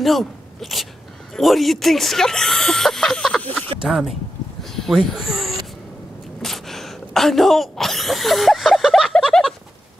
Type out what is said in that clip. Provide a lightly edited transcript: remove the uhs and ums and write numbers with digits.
No. What do you think's gonna... Tommy, we... I know.